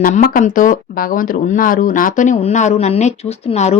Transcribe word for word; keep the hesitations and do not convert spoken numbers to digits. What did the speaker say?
నమ్మకంతో భగవంతుడు ఉన్నారు, నాతోనే ఉన్నారు, నన్నే చూస్తున్నారు.